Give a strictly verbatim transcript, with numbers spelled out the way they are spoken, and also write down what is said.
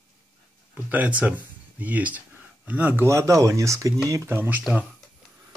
Пытается есть. Она голодала несколько дней, потому что